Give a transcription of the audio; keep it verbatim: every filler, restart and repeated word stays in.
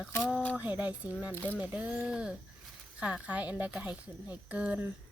ขอให้ได้สิ่งนั้นเด้อแม่เด้อ ค้าขายอันใดก็ให้ขึ้นให้เกิน